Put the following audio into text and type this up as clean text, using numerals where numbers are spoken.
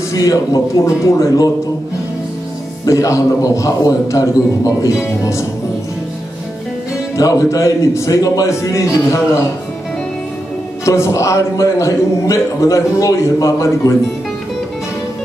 Fia ma puna puna i loto me i aha na mau haoa e tari koe mau e ko mau whakamui. Te au he taimi, whenga mai whiri ki hanga toi whakaari mai ngahi ume, me ngahi uloi he māmani koe ni.